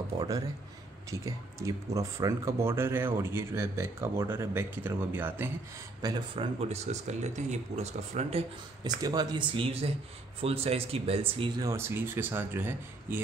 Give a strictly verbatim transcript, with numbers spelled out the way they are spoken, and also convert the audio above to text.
Border है, ठीक है। ये पूरा फ्रंट का बॉर्डर है और ये जो है बैक का बॉर्डर है। बैक की तरफ अभी आते हैं, पहले फ्रंट को डिस्कस कर लेते हैं। ये पूरा इसका फ्रंट है। इसके बाद ये स्लीव्स है, फुल साइज़ की बेल स्लीव्स है और स्लीव्स के साथ जो है ये।